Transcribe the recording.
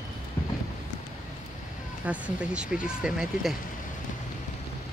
Aslında hiçbir istemedi de.